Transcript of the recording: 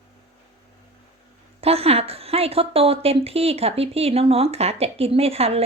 ถ้าหากให้เขาโตเต็มที่ค่ะพี่ๆน้องๆขาจะกินไม่ทันเลย